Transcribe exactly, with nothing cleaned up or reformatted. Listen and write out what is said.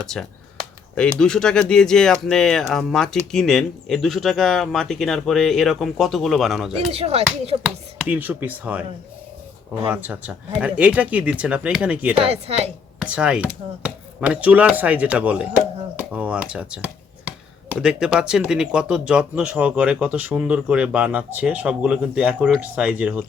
আচ্ছা, এই দুশো টাকা দিয়ে যে আপনি আহ, মাটি কিনেন, এই দুশো টাকা মাটি কেনার পরে এরকম কতগুলো বানানো যায়? তিনশো হয়, তিনশো পিস। তিনশো পিস হয়। ও আচ্ছা আচ্ছা। আর এইটা কি দিচ্ছেন আপনি এখানে, কি এটা? ছাই ছাই। ছাই, হ্যাঁ। মানে চুলার ছাই যেটা বলে। হ্যাঁ হ্যাঁ। ও আচ্ছা আচ্ছা। তো দেখতে পাচ্ছেন তিনি কত যত্ন সহকারে কত সুন্দর করে বানাচ্ছে, সবগুলো কিন্তু অ্যাকুরেট সাইজের হচ্ছে।